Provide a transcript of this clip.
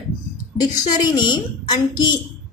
Dictionary name and key.